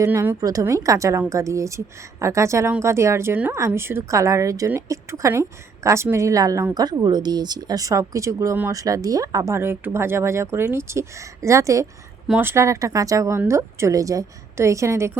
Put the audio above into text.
জন্য আমি প্রথমেই কাঁচা লঙ্কা দিয়েছি। আর কাঁচা লঙ্কা দেওয়ার জন্য আমি শুধু কালারের জন্য একটুখানি কাশ্মীরি লাল লঙ্কার গুঁড়ো দিয়েছি। আর সব কিছু গুঁড়ো মশলা দিয়ে আবারও একটু ভাজা ভাজা করে নিচ্ছি, যাতে মশলার একটা কাঁচা গন্ধ চলে যায়। তো এখানে দেখুন।